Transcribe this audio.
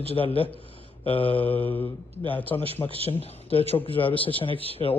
Yani tanışmak için de çok güzel bir seçenek.